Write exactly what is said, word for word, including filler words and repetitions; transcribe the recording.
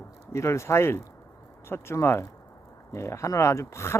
일월 사일 첫 주말, 예, 하늘 아주 파란.